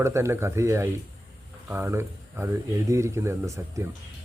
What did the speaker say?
തന്നെ കഥയായി ആണ് അത് എഴുതിയിരിക്കുന്നതെന്ന സത്യം.